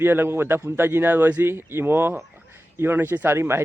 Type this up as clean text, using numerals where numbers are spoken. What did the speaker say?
લગભગ બધા ફૂમતાજીના જ હોય છે. એમાં ઈવન વિશે સારી માહિતી.